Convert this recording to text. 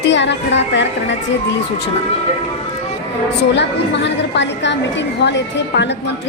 आराखडा तयार करण्याची दिली सूचना. सोलापूर महानगरपालिका मीटिंग हॉल येथे पालकमंत्री.